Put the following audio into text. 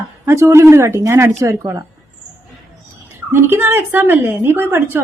ആ ചോലും കൂടി കാട്ടി, ഞാൻ അടിച്ചു വാരിക്കോളാം. നിനക്ക് നാളെ എക്സാം അല്ലേ, നീ പോയി പഠിച്ചോ.